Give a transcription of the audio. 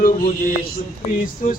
యేసుక్రీస్తు.